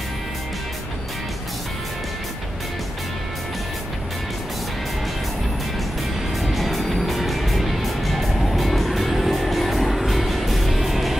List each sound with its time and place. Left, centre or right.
6.4 s music: centre